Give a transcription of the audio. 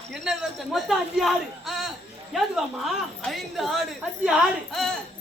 என்ன? மொத்தம் 5 ஆடு. ஏதுவாமா? 5 ஆடு. 5 ஆடு.